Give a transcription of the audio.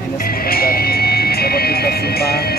Dinas Gunung Dadi, Ebo Tirta Simba.